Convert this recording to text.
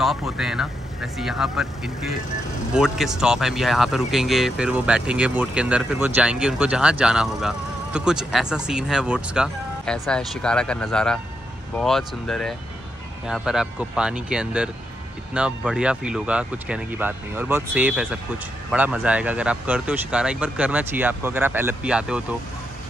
Stop होते हैं ना, वैसे यहाँ पर इनके बोट के स्टॉप हैं। यहाँ पर रुकेंगे, फिर वो बैठेंगे बोट के अंदर, फिर वो जाएंगे उनको जहाँ जाना होगा। तो कुछ ऐसा सीन है बोट्स का। ऐसा है शिकारा का नज़ारा, बहुत सुंदर है। यहाँ पर आपको पानी के अंदर इतना बढ़िया फील होगा, कुछ कहने की बात नहीं। और बहुत सेफ़ है सब कुछ, बड़ा मज़ा आएगा अगर आप करते हो शिकारा। एक बार करना चाहिए आपको अगर आप एलपी आते हो तो।